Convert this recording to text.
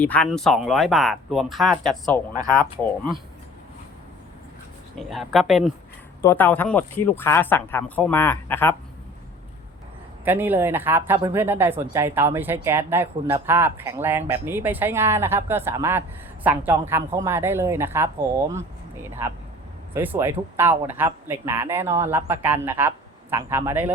4,200 บาท รวมค่าจัดส่งนะครับผม นี่นะครับก็เป็นตัวเตาทั้งหมดที่ลูกค้าสั่งทำเข้ามานะครับ ก็นี่เลยนะครับ ถ้าเพื่อนๆท่านใดสนใจเตาไม่ใช้แก๊สได้คุณภาพแข็งแรงแบบนี้ไปใช้งานนะครับ ก็สามารถสั่งจองทำเข้ามาได้เลยนะครับ ผมนี่นะครับ สวยๆทุกเตานะครับ เหล็กหนาแน่นอนรับประกันนะครับ สั่งทำมาได้เลย